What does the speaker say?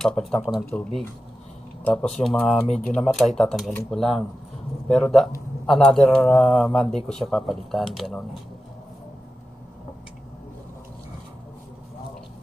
Papalitan ko ng tubig. Tapos yung mga medyo namatay, tatanggalin ko lang. Pero another Monday ko siya papalitan, ganon.